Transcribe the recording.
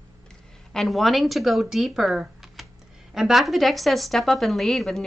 And wanting to go deeper. And back of the deck says step up and lead with